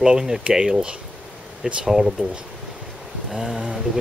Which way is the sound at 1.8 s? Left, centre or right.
Centre.